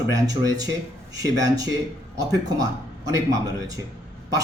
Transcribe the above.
Bench রয়েছে, সে বেঞ্চে অপেক্ষমান অনেক মামলা রয়েছে।